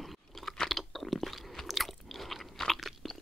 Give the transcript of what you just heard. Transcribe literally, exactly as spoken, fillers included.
(no speech)